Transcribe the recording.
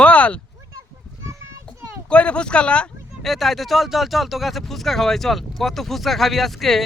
বল কই রে ফুচকালা? এ তাই তো, চল চল চল, তোর কাছে ফুচকা খাওয়াই চল। কত ফুচকা খাবি আজকে?